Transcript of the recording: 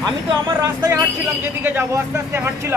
আমি তো আমার রাস্তায় হাঁটছিলাম, যেদিকে যাবো আস্তে আস্তে হাঁটছিলাম।